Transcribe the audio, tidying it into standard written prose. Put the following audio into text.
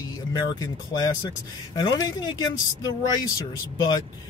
American classics. I don't have anything against the Ricers, but